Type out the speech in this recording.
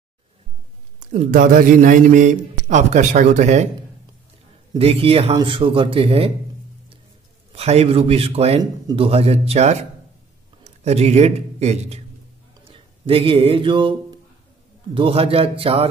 दादाजी 9 में आपका स्वागत है। देखिए हम शो करते हैं 5 rupees coin 2004 रीडेड aged. देखिए ये जो 2004।